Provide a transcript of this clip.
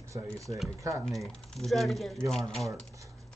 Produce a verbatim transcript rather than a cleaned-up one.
That's how you say it. Cottony. Try it again. Yarn Art.